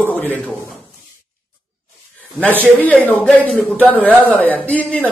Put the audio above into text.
Kwenye Land Rover. Na sheria inaogaidi mikutano ya hadhara ya dini na.